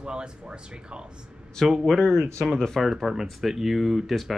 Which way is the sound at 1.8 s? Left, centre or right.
Centre.